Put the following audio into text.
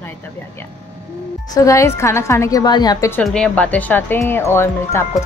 रायता भी आ गया। So guys, खाना खाने के बाद यहाँ पे चल रही हैं बातें शातें और मिलते हैं आपको।